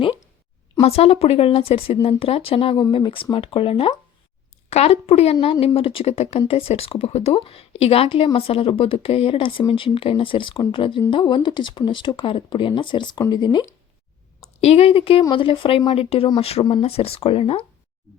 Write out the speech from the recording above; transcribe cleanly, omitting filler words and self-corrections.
ಮಸಾಲ ಪುಡಿಗಳನ್ನ ಸೇರಿಸಿದ ನಂತರ ಚೆನ್ನಾಗೊಮ್ಮೆ ಮಿಕ್ಸ್ ಮಾಡ್ಕೊಳ್ಳೋಣ. ಖಾರದ ಪುಡಿಯನ್ನು ನಿಮ್ಮ ರುಚಿಗೆ ತಕ್ಕಂತೆ ಸೇರಿಸ್ಕೋಬಹುದು. ಈಗಾಗಲೇ ಮಸಾಲ ರುಬ್ಬೋದಕ್ಕೆ 2 ಹಸಿಮೆಣಸಿನ್ಕಾಯಿನ ಸೇರಿಸ್ಕೊಂಡಿರೋದ್ರಿಂದ 1 ಟೀ ಸ್ಪೂನಷ್ಟು ಖಾರದ ಪುಡಿಯನ್ನು ಸೇರಿಸ್ಕೊಂಡಿದ್ದೀನಿ. ಈಗ ಇದಕ್ಕೆ ಮೊದಲೇ ಫ್ರೈ ಮಾಡಿಟ್ಟಿರೋ ಮಶ್ರೂಮನ್ನು ಸೇರಿಸ್ಕೊಳ್ಳೋಣ.